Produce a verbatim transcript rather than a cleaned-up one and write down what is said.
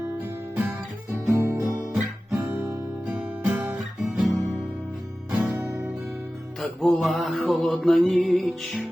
Так була холодна ніч.